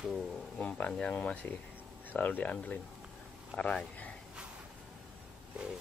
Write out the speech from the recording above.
Tuh umpan yang masih selalu diandelin, parai. Oke.